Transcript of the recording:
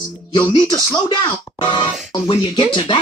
You'll need to slow down when you get to that.